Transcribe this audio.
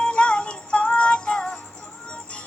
లాలి పాట.